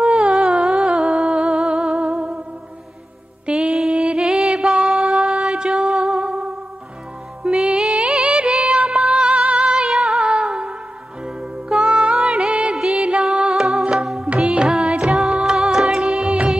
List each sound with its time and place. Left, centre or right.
0.0 s humming: centre
3.4 s music: centre
9.8 s music: centre
12.7 s music: centre